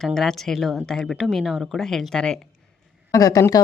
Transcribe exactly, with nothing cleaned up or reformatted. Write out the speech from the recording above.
Congrats ಹೇಳು ಅಂತ ಹೇಳ್ಬಿಟ್ಟು ಮೀನಾ ಅವರು ಕೂಡ ಹೇಳ್ತಾರೆ. ಆಗ ಕನಕ.